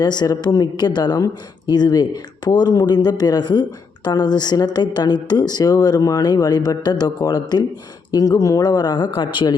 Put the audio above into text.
சிறப்புமிக்க தலம் இதுவே. போர் முடிந்த பிறகு தனது சினத்தை தணித்து சிவபெருமானை வழிபட்ட கோலத்தில் இங்கு மூலவராக காட்சியளிக்கிறார்.